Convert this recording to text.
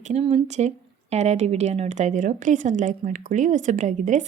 ಮುಂಚೆ ಯಾರ್ಯಾರು ಈ ವಿಡಿಯೋ ನೋಡ್ತಾ ಇದ್ದೀರೋ ಪ್ಲೀಸ್ ಒಂದು ಲೈಕ್ ಮಾಡ್ಕೊಳ್ಳಿ, ಹೊಸಬ್ರಾಗಿದ್ದರೆ.